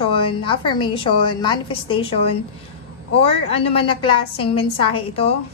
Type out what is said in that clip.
Affirmation, manifestation, or ano man na klaseng mensahe ito.